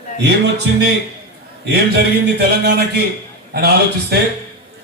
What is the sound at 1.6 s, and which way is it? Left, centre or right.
Speech, right.